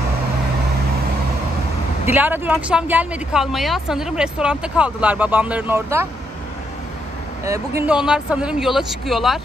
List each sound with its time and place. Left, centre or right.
2.0 s speech: centre
7.4 s speech: centre